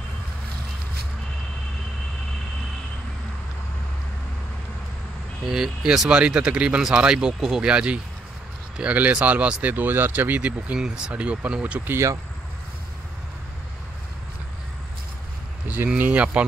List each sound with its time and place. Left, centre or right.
5.5 s speech: centre; by 12.0 s right
15.7 s a sound: right
16.0 s speech: centre